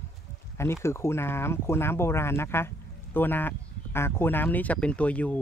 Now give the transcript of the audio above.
อันนี้คือคูน้ำโบราณนะคะ ตัวนา คูน้ำนี้จะเป็นตัวยู